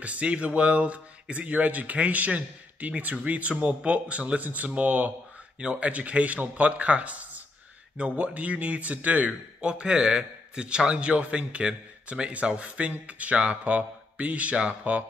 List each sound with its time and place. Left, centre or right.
0.0 s a man's voice: right
9.6 s a man's voice: centre